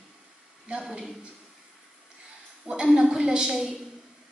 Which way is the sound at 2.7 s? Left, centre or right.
Centre.